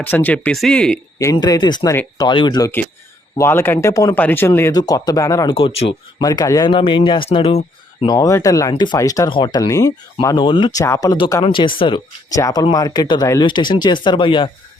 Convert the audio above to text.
అని చెప్పేసి ఎంట్రీ అయితే ఇస్తున్నారు టాలీవుడ్లోకి. వాళ్ళకంటే పోను పరిచయం లేదు, కొత్త బ్యానర్ అనుకోవచ్చు. మరి కళ్యాణ్ రామ్ ఏం చేస్తున్నాడు? నోవాటెల్ లాంటి 5 స్టార్ హోటల్ని మనోళ్ళు చేపల దుకాణం చేస్తారు, చేపల market, railway station చేస్తారు భయ్యా.